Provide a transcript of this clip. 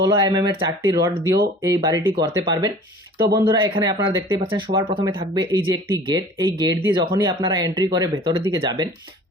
16 mm এর 4টি rod দিয়েও এই বাড়িটি করতে পারবেন। তো বন্ধুরা, এখানে আপনারা দেখতেই পাচ্ছেন সবার প্রথমে থাকবে এই যে একটি গেট। এই গেট দিয়ে যখনই আপনারা এন্ট্রি করে ভেতরের দিকে যাবেন,